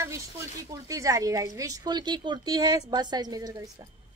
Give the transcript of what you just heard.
Wishful की कुर्ती जा रही है गाइस, विशफुल की कुर्ती है, बस साइज मेजर कर इसका।